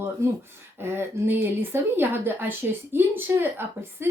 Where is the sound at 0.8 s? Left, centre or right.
Right.